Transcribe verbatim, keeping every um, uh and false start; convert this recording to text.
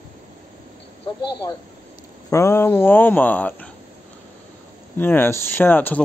From Walmart. From Walmart. Yes, shout out to the